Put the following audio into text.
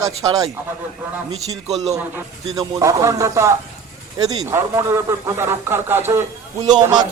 ছাড়াই মিছিল করল তৃণমূল কংগ্রেস। এদিন ধর্মনিরপেক্ষতা রক্ষার কাজে পুলওয়ামা।